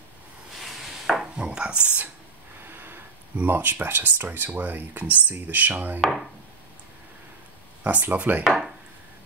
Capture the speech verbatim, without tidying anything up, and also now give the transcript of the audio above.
Oh, that's much better straight away. You can see the shine. That's lovely.